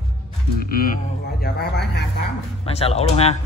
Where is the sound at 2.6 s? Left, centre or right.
Centre.